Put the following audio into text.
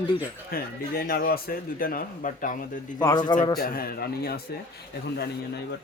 দুইটা। হ্যাঁ, ডিজাইন আরও আছে, দুইটা না, বাট আমাদের ডিজাইন আরো colour আছে? হ্যাঁ, রানিং আছে, এখন রানিং এ নাই, বাট।